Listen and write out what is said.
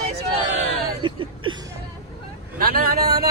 नाना नाना नाना.